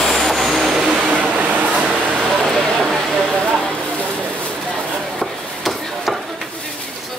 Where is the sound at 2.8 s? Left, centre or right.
Centre.